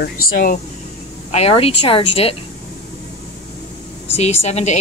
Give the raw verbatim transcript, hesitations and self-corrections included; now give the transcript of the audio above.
So I already charged it. See, seven to eight.